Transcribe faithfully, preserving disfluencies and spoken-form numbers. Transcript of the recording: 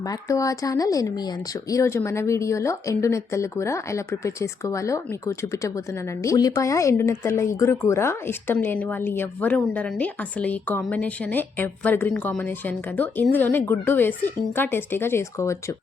Back to our channel. నేను మీ అంశు. ఈరోజు మన వీడియోలో ఎండు నెత్తళ్ళ కూర ఎలా ప్రిపేర్ చేసుకోవాలో మీకు చూపించబోతున్నానండి. ఉల్లిపాయ ఎండు నెత్తళ్ళ ఇగురు కూర ఇష్టం లేని వాళ్ళు ఎవ్వరు ఉండరండి. అసలు ఈ కాంబినేషనే ever green combination కాదు. ఇందులోనే గుడ్డు వేసి ఇంకా టేస్టీగా చేసుకోవచ్చు.